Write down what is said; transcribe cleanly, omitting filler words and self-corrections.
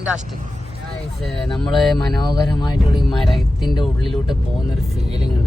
നമ്മൾ മനോഹരമായിട്ടുള്ള ഈ മരത്തിന്റെ ഉള്ളിലോട്ട് പോകുന്നൊരു ഫീലിംഗ് ഉണ്ട്.